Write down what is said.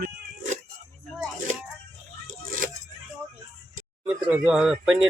મિત્રો, જો હવે પનીર.